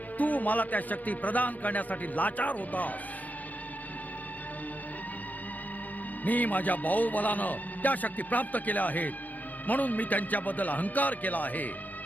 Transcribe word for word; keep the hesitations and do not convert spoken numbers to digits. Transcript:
तू मला त्या शक्ती प्रदान करण्यासाठी लाचार होतास. मी माझ्या बाहुबलानं त्या शक्ती प्राप्त केल्या आहेत, म्हणून मी त्यांच्याबद्दल अहंकार केला आहे.